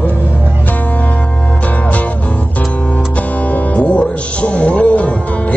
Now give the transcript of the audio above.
Oppure sono loro.